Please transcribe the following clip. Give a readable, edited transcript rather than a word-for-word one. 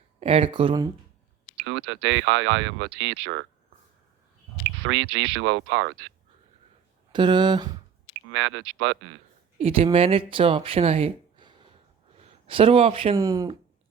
Add करून. 2 Today hi, I am a teacher. 3 Jieshuo part. तर Manage button. इथे मॅनेजचं option आहे. सर्व ऑप्शन.